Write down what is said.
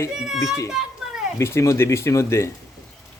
বৃষ্টির মধ্যে, বৃষ্টির মধ্যে।